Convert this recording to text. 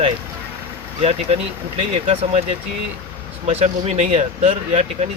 आहेत. या ठिकाणी कुठल्याही एका समाजाची स्मशानभूमी नाही आहे, तर या ठिकाणी.